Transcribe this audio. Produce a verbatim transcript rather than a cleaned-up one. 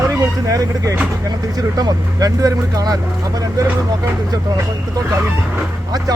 അവരെയും വിളിച്ച് നേരെ ഇങ്ങോട്ട് കയറ്റി ഞങ്ങൾ തിരിച്ച് റിട്ടേൺ വന്നു. രണ്ടുപേരും കൂടി കാണാനില്ല. അപ്പോൾ രണ്ടുപേരും കൂടി നോക്കാൻ വേണ്ടി തിരിച്ച് റിട്ടേൺ വന്നു. അപ്പോൾ ഇത്രത്തോളം ചളിയുണ്ട്. ആ.